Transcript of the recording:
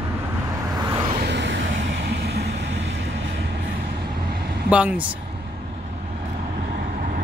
Bangs.